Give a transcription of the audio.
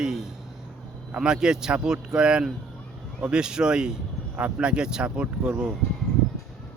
আমাকে সাপোর্ট করেন, অবশ্যই আপনাকে সাপোর্ট করব।